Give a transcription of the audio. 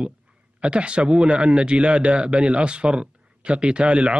أتحسبون أن جلاد بني الأصفر كقتال العرب؟